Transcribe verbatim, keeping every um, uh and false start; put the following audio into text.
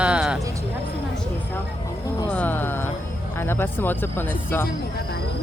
축제 종합 상황실에서 안내 우와, 안 와봤으면 어쩔 뻔했어. 축제장 내가 많이.